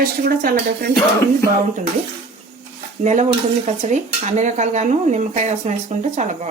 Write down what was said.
Taste కూడా చాలా డిఫరెంట్గా ఉంటుంది, బాగుంటుంది, నిలవ ఉంటుంది పచ్చడి. అన్ని రకాలుగాను నిమ్మకాయ రసం వేసుకుంటే చాలా బాగుంటుంది.